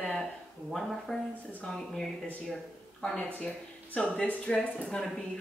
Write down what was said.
That one of my friends is gonna get married this year or next year. So this dress is gonna be